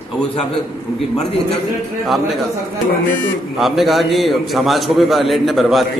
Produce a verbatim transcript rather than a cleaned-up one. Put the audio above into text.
अब उस हिसाब से उनकी मर्जी कर। आपने कहा आपने कहा कि समाज को भी पायलट ने बर्बाद किया।